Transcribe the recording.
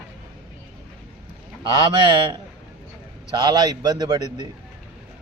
ఆమె చాలా ఇబ్బంది పడింది.